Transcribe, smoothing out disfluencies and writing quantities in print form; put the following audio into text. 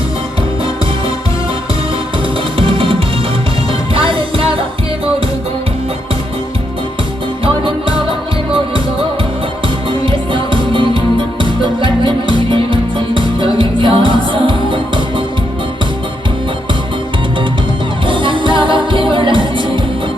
나는 나밖에 모르고 너는 너밖에 모르고 그래서 우리는 똑같은 길을 걷지 평행선. 난 나밖에 몰랐지.